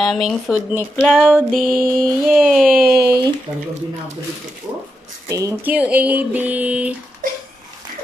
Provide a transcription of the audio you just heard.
Aming food ni Cloudy. Yay! Talagang binabalik ko. Thank you, AD.